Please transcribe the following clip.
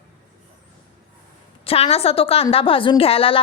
छान असा तो कांदा भाजून घ्यायला.